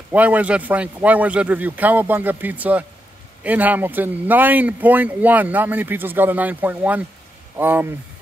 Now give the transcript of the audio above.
YYZ Frank, YYZ Review, Cowabunga Pizza in Hamilton, 9.1. Not many pizzas got a 9.1.